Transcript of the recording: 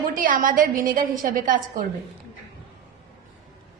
লেবুটি আমাদের ভিনেগার হিসাবে কাজ করবে।